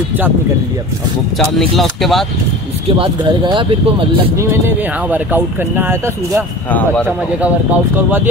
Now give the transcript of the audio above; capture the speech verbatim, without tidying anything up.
चुपचाप निकल लिया। और चुपचाप निकला उसके बाद? उसके बाद घर गया, फिर कोई मतलब नहीं, मैंने यहाँ वर्कआउट करना आया था सुबह, हाँ, अच्छा मजे का वर्कआउट करवा दिया।